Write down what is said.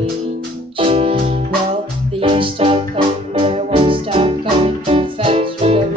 Well, the years start coming, they won't stop coming. Fats will.